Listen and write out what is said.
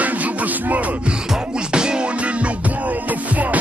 Dangerous mind. I was born in the world of fire.